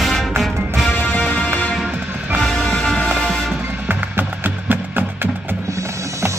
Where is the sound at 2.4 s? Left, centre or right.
Centre.